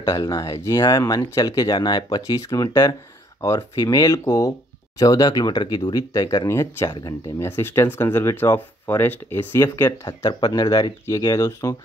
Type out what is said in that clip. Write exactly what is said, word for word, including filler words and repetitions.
टहलना है। जी हाँ, माने चल के जाना है पच्चीस किलोमीटर और फीमेल को चौदह किलोमीटर की दूरी तय करनी है चार घंटे में। Assistant conservator of forest A C F के अठहत्तर पद निर्धारित किए गए हैं दोस्तों।